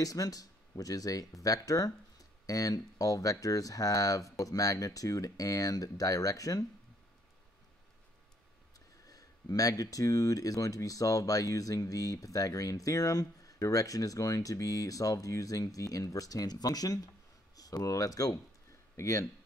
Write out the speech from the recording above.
Which is a vector, and all vectors have both magnitude and direction. Magnitude is going to be solved by using the Pythagorean theorem. Direction is going to be solved using the inverse tangent function. So let's go. Again,